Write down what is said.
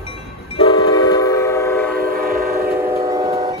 (no speech)